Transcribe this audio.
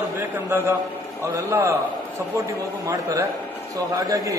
ಬೇಕಂದಾಗ ಅವರೆಲ್ಲ ಸಪೋರ್ಟಿವ್ ಆಗು ಮಾಡ್ತಾರೆ. ಸೊ ಹಾಗಾಗಿ.